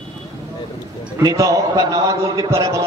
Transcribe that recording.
नितो नवा गोलकीपर।